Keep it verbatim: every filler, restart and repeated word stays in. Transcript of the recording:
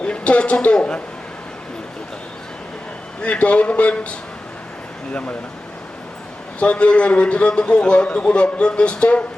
ఇంట్రెస్ట్తో ఈ టోర్నమెంట్ సంజయ్ గారు పెట్టినందుకు వారిని కూడా అభినందిస్తూ.